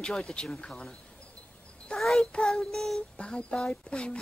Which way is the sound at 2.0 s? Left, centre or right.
Centre.